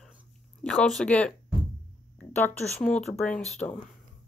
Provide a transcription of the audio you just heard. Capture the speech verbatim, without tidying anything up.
You can also get Doctor Smolder Brainstorm.